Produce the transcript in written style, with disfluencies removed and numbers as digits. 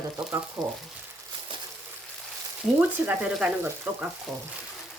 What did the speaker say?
똑같고 무채가 들어가는 것도 똑같고.